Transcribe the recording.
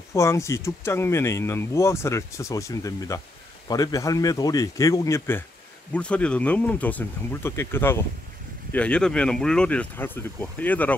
포항시 죽장면에 있는 무학사를 쳐서 오시면 됩니다. 바로 옆에 할매도리 계곡 옆에 물소리도 너무너무 좋습니다. 물도 깨끗하고, 예, 여름에는 물놀이를 할 수도 있고 애들하고.